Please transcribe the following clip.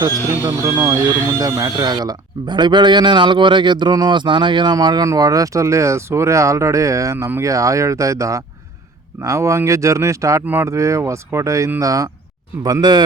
Touch screen ತಂದ್ರೂ ಇವ್ರ ಮುಂದೆ ಮ್ಯಾಟ್ರೇ ಆಗಲ್ಲ. ಬೆಳಗ್ಗೆನೆ 4:30ಗೆ ಎದ್ರು ಸ್ನಾನ ಗೀನ ಮಾಡ್ಕೊಂಡು ಹೊರಡೋಷ್ಟರಲ್ಲಿ ಸೂರ್ಯ ಆಲ್ರೆಡಿ ನಮಗೆ ಹೇಳ್ತಾ ಇದ್ದ. ನಾವು ಹಂಗೆ ಜರ್ನಿ ಸ್ಟಾರ್ಟ್ ಮಾಡಿದ್ವಿ ಹೊಸಕೋಟೆಯಿಂದ. ಬಂದೆ.